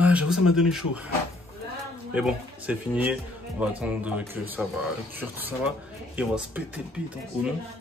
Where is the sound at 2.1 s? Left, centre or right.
Centre.